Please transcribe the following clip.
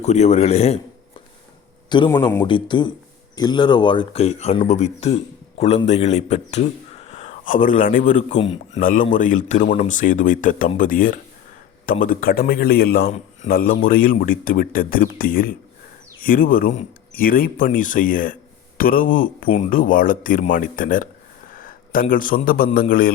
கூறியவர்களே, திருமணம் முடித்து இல்லற வாழ்க்கை அனுபவித்து குழந்தைகளை பெற்று அவர்கள் அனைவருக்கும் நல்ல முறையில் திருமணம் செய்து வைத்த தம்பதியர் தமது கடமைகளை எல்லாம் நல்ல முறையில் முடித்துவிட்ட திருப்தியில் இருவரும் இறைப்பணி செய்ய துறவு பூண்டு வாழத் தீர்மானித்தனர். தங்கள் சொந்த பந்தங்களை.